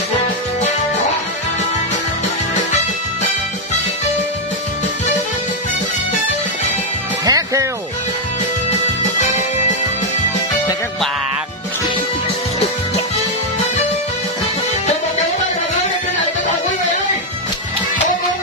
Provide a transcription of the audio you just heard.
Hét kêu cho các bạn.